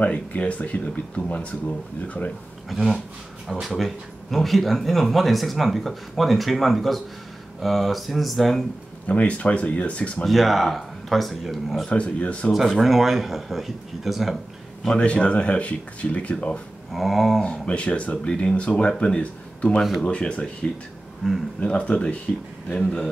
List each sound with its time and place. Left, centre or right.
0.3 s speech: left
2.7 s speech: centre
9.0 s speech: left
10.2 s speech: centre
11.9 s speech: left
12.7 s speech: centre
15.0 s speech: left
16.9 s speech: centre
17.4 s speech: left
21.2 s speech: centre
21.6 s a man's voice: left